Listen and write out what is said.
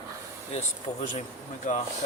Jest powyżej mega.